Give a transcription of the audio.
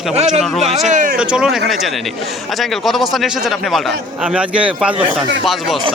পরিচ্ছন্ন রয়েছে। তো চলুন এখানে জেনে নিই। আচ্ছা আঙ্কেল, কত বস্তা নিয়ে এসেছেন আপনি মালটা? আমি আজকে 5 বস্তা আনছি। 5 বস্তা।